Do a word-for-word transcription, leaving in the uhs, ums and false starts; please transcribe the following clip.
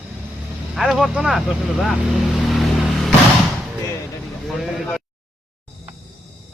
আরে পড়তো না দশ যা।